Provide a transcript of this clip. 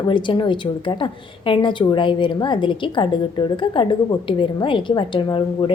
വെളിച്ചെണ്ണ ഒഴിച്ച് കൊടുക്കുക കേട്ടോ. എണ്ണ ചൂടായി വരുമ്പോൾ അതിലേക്ക് കടുക് ഇട്ട് കൊടുക്കുക. കടുക് പൊട്ടി വരുമ്പോൾ അതിലേക്ക് വറ്റൽമുളകും കൂടെ.